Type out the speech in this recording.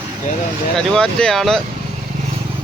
കരുവാറ്റയാണ്.